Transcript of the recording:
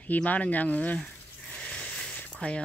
이 많은 양을 과연.